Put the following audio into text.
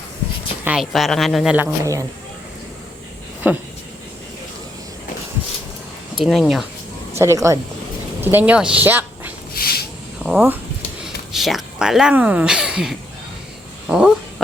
Ay, parang ano na lang ngayon. Tingnan nyo. Sa likod. Tingnan nyo. Shock. Oh. Shock pa lang. Oh.